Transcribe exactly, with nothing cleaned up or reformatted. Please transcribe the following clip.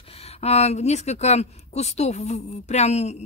А, несколько кустов прям.